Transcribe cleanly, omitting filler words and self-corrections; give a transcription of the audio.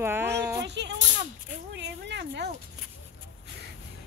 When you touch it, it will not melt.